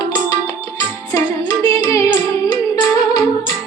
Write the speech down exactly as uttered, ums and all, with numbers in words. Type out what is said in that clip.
സന്ധ്യകളുണ്ടോ?